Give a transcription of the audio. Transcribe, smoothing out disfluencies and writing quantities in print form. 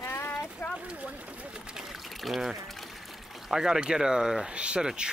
I probably wouldn't. Yeah. I got to get a set of